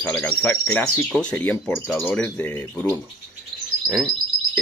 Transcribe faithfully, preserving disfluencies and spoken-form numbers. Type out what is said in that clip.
Arganzá clásicos serían portadores de Bruno, ¿eh?